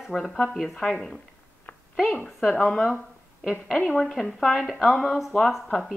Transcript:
Where the puppy is hiding. "Thanks," said Elmo. If anyone can find Elmo's lost puppy,